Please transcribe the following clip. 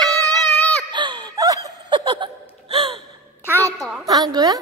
다 했어. 다 한 거야?